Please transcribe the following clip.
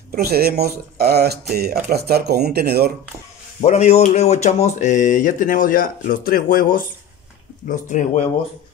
Procedemos a aplastar con un tenedor. Bueno amigos, luego echamos, ya tenemos ya los tres huevos. Los tres huevos.